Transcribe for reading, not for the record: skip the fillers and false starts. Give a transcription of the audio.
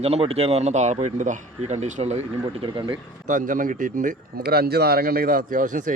അഞ്ചെണ്ണം പൊട്ടിച്ചാന്ന് പറഞ്ഞാൽ താഴെ പോയിട്ടുണ്ട്. ഇതാ ഈ കണ്ടീഷനുള്ളത് ഇനിയും പൊട്ടിച്ചെടുക്കാണ്ട്. 5 എണ്ണം കിട്ടിയിട്ടുണ്ട്. നമുക്കൊരു 5 നാരങ്ങ ഉണ്ടെങ്കിൽ ഇത് അത്യാവശ്യം.